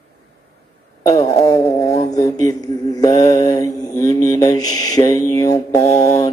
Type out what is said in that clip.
أعوذ بالله من الشيطان.